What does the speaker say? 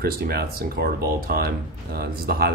Christy Mathewson card of all time. This is the highly